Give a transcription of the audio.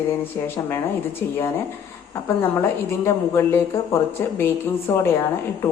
ചെയ്തതിന് ശേഷം വേണം ഇത് ചെയ്യാൻ. അപ്പം നമ്മൾ ഇതിന്റെ മുകളിലേക്ക് കുറച്ച് ബേക്കിംഗ് സോഡയാണ് ഇട്ട്.